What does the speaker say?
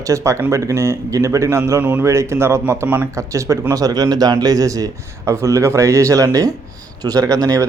చేసి పక్కన పెట్టుకుని గిన్నె పెట్టుకుని అందులో నూనె వేడెక్కిన తర్వాత మొత్తం మనం కట్ చేసి పెట్టుకున్న సరుకులన్నీ దాంట్లో వేసేసి అవి ఫుల్గా ఫ్రై చేసేయాలండి. చూసారు కదా నేను ఏ విధంగా.